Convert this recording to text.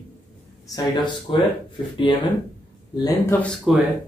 Side of square 50 mm, length of square.